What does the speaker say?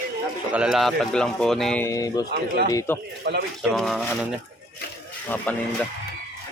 So kalalatag lang po ni Boss Tisoy dito sa mga ano niya, mga paninda.